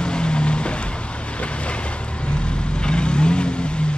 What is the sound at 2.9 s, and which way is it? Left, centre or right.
Vehicle, left.